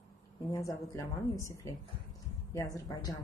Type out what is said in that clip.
Меня зовут Ляман Юсифли. Я азербайджанец.